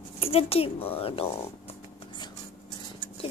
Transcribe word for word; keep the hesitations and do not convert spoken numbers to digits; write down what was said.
Tiba-tiba.